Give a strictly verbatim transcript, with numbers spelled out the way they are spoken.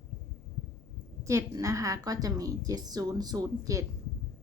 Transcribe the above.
เจ็ดนะคะก็จะมีเจ็ดศูนย์ศูนย์เจ็ด